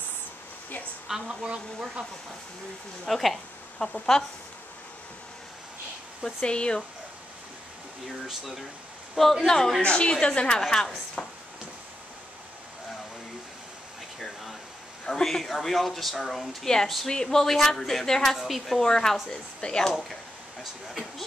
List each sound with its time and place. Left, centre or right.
1.0 s a woman's voice: centre
1.3 s speech: centre
3.1 s a woman's voice: centre
3.8 s speech: left
6.2 s speech: centre
8.3 s a woman's voice: centre
9.8 s speech: left
15.0 s a woman's voice: centre
18.9 s speech: centre